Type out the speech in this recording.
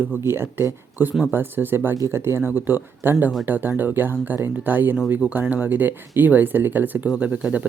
ಹೋಗಿ ಅತ್ತೆ. ಕುಸುಮ ಪಾಸ್ ಸೊಸೆ ಭಾಗ್ಯ ಕಥೆ ಏನಾಗುತ್ತೋ? ತಾಂಡವ್ ಹಠಾವ್ ತಾಂಡವ್ಗೆ ಅಹಂಕಾರ ಇಂದು ತಾಯಿಯ ನೋವಿಗೂ ಕಾರಣವಾಗಿದೆ. ಈ ವಯಸ್ಸಲ್ಲಿ ಕೆಲಸಕ್ಕೆ ಹೋಗಬೇಕಾದ.